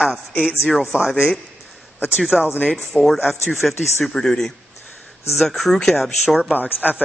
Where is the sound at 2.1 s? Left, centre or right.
Centre.